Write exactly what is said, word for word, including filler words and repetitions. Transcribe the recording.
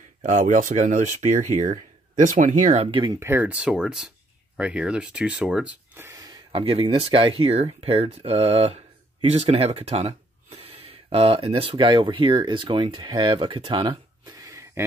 Uh, we also got another spear here. This one here, I'm giving paired swords. Right here, there's two swords. I'm giving this guy here paired, uh, he's just gonna have a katana. Uh, and this guy over here is going to have a katana.